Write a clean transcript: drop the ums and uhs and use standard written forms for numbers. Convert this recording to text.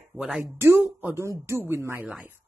What I do or don't do with my life.